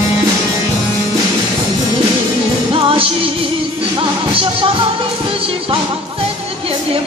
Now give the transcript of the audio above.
是那心是那想把你的心房，在此偏偏。